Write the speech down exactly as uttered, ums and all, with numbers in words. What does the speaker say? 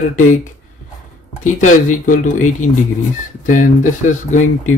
Take theta is equal to eighteen degrees, then this is going to